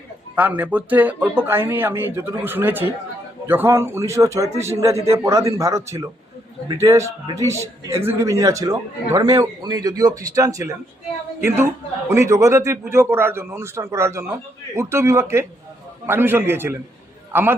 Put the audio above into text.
তার নেপথ্যে অল্প কাহিনী আমি যতটুকু শুনেছি, যখন 1936 ইংরাজিতে পরাধীন ভারত ছিল, British executive engineer ছিল, ধর্মে উনি যদিও খ্রিস্টান ছিলেন, কিন্তু উনি জগদ্ধাত্রী পুজো করার জন্য, অনুষ্ঠান করার জন্য পূর্ত বিভাগকে পারমিশন দিয়েছিলেন। আমাদের।